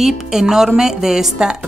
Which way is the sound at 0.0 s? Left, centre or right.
Centre.